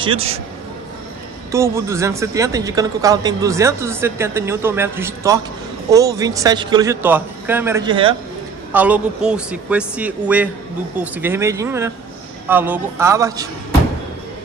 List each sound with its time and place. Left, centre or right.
0.0 s speech: centre
1.5 s speech: centre
8.7 s a man's voice: centre